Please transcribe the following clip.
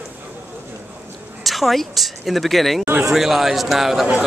Tight in the beginning. We've realised now that we've got